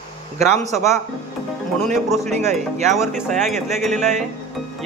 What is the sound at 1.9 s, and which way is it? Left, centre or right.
Speech, centre.